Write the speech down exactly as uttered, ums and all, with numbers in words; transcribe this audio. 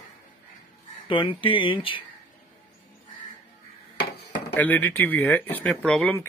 Twenty inch L E D T V है, इसमें problem.